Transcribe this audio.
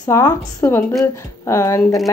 Socks வந்து இந்த.